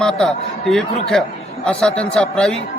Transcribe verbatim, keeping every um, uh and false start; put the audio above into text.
माता ते एकरुख्या असा त्यांचा प्रावी.